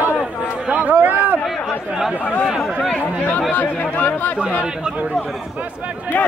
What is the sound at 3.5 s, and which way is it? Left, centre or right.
Speech, left.